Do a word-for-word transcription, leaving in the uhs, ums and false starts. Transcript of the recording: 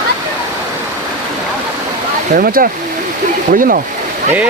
മച്ചാ, കുളിക്കുന്നോ? ഏ.